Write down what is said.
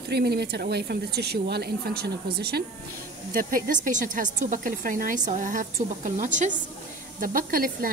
3 millimeter away from the tissue while in functional position. This patient has two buccal freni, so I have two buccal notches. The buccal